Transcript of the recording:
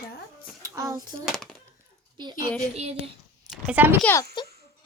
6 1 7. 7. E sen bir kere attın.